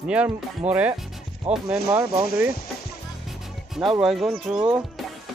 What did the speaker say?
Near Moreh of Myanmar boundary. Now we are going to.